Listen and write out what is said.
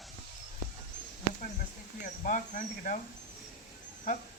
Open best clear. Back, ఫ్రంట్కి down, up.